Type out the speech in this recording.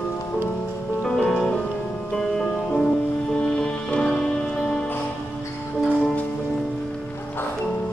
(no speech)